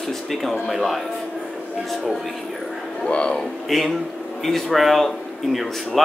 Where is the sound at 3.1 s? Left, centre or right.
Left.